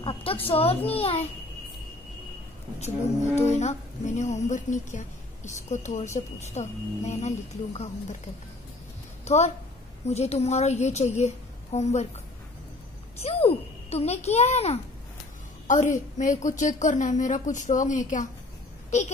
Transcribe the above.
अब तक सर नहीं आए। चलो मैं तो है ना, मैंने होमवर्क नहीं किया, इसको थोर से पूछता हूँ, मैं ना लिख लूंगा होमवर्क करके। थोर, मुझे तुम्हारा ये चाहिए होमवर्क। क्यों, तुमने किया है ना? अरे मेरे को चेक करना है, मेरा कुछ रॉन्ग है क्या? ठीक है।